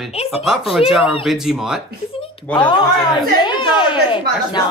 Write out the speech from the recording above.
Apart from a jar of Vegemite, what else would you have? Yeah. No.